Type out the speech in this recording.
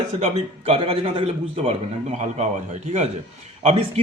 সেটা আপনি কাছাকাছি না থাকলে বুঝতে পারবেন না, একদম হালকা আওয়াজ হয়, ঠিক আছে। আপনি।